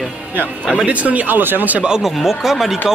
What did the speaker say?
Ja, maar dit is nog niet alles, hè, want ze hebben ook nog mokken, maar die komen.